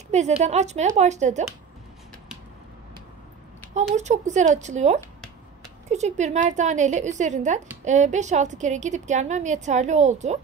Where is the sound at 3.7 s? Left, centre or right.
Right.